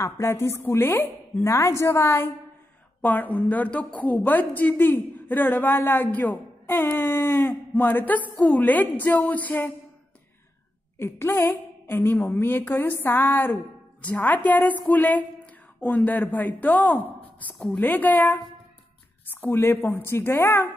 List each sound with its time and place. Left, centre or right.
0.0 s speech: left
3.0 s a woman's voice: left
11.0 s a woman's voice: left
19.4 s speech: left